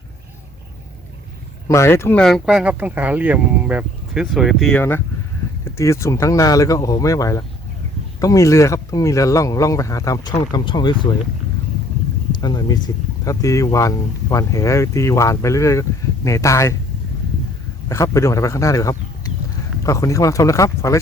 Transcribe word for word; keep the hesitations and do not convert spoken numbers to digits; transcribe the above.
หมายทุ่งนากว้างครับต้องหาเหลี่ยมแบบสวยๆตีเอานะ จะตีสุ่มทั้งนาเลยก็โอ้โหไม่ไหวละ ต้องมีเรือครับต้องมีเรือล่องล่องไปหาตามช่องตามช่องสวยๆนั่นหน่อยมีสิทธิ์ถ้าตีหวานหวานแหตีหวานไปเรื่อยๆก็เหนื่อยตาย ไปครับไปดูหมายไปข้างหน้าดีกว่าครับ ก็คนที่เข้ามารับชมนะครับฝากไลค์